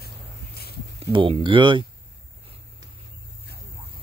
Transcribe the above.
Buồn ghê.